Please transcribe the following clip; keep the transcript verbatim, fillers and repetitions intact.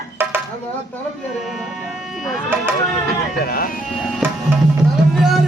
ஆமா, தளபதியார் எங்கடா? தளபதியார்.